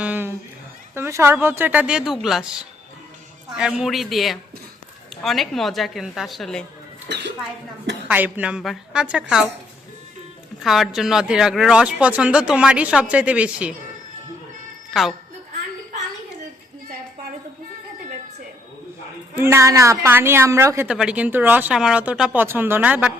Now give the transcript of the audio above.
তুমি সর্বোচ্চ এটা দিয়ে 2 গ্লাস আর মুড়ি দিয়ে অনেক মজা কিন্তু আসলে। 5 নাম্বার। আচ্ছা খাও, খাওয়ার জন্য অধীর আগ্রহ। রস পছন্দ তোমারই সবচাইতে বেশি, খাও। না না, পানি আমরাও খেতে পারি, কিন্তু রস আমার অতটা পছন্দ নয়, বাট।